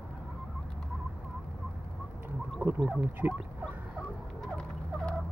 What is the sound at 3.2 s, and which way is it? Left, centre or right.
Fowl, right.